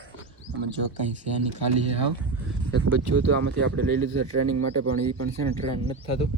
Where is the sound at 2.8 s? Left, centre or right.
Right.